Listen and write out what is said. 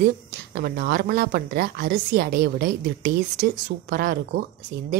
நம்ம நார்மலாக பண்ணுற அரிசி அடையை விட இது டேஸ்ட்டு சூப்பராக இருக்கும். எந்த